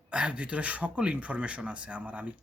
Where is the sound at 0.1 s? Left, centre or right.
Right.